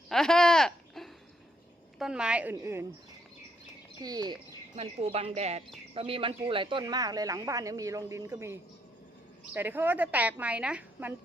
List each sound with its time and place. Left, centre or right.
0.1 s a sound: centre
2.0 s a woman's voice: centre
4.0 s a woman's voice: centre
4.7 s a woman's voice: right; by 11.1 s centre